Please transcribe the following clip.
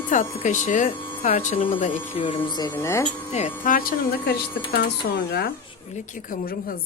Bir tatlı kaşığı tarçınımı da ekliyorum üzerine. Evet, tarçınım da karıştıktan sonra şöyle kek hamurum hazır.